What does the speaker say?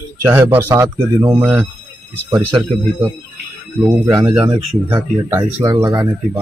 चाहे बरसात के दिनों में इस परिसर के भीतर लोगों के आने जाने की सुविधा के लिए टाइल्स लगाने की बात।